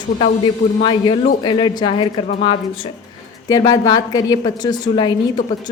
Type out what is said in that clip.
છોટાઉદેપુરમાં yellow alert જાહેર કરવામાં આવ્યું છે. ત્યારબાદ વાત કરીએ 25 જુલાઈની, તો 25